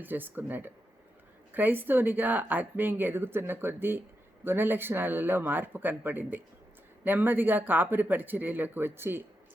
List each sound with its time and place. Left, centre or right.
0.0 s a woman's voice: right